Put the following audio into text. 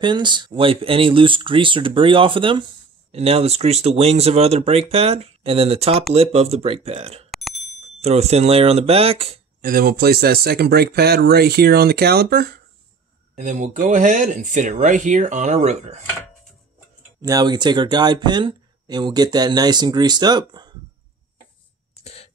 Pins, wipe any loose grease or debris off of them. And now let's grease the wings of our other brake pad and then the top lip of the brake pad. Throw a thin layer on the back, and then we'll place that second brake pad right here on the caliper. And then we'll go ahead and fit it right here on our rotor. Now we can take our guide pin and we'll get that nice and greased up.